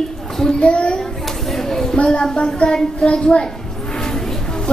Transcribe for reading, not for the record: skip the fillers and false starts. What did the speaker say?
Pula melambangkan kelajuan.